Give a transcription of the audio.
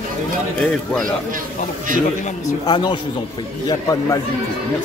Et voilà. Pardon, j'ai pas fait mal, monsieur. Ah non, je vous en prie, il n'y a pas de mal du tout. Merci.